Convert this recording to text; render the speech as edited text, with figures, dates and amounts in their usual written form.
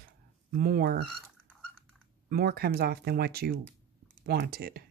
More comes off than what you wanted.